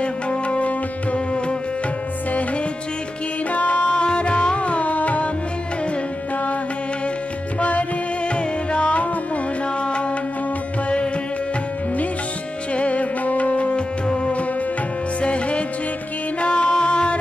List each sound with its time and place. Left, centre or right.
0.0 s music: left
3.5 s music: left
8.4 s music: left
12.7 s music: left